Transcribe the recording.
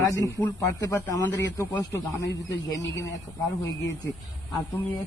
সারাদিন ফুল পাড়তে পারতে আমাদের এত কষ্ট, ঘামের ভিতরে ঘেমে ঘেমে একাকার হয়ে গিয়েছে, আর তুমি।